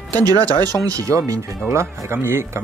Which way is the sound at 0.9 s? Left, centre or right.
Right.